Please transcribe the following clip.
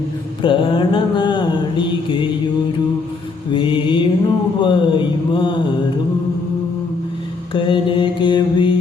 പ്രാണനാളികയൊരു വേണുവായി മാറും. കനകവേ.